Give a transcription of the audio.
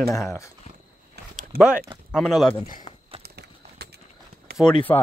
And a half. But I'm an 11. 45.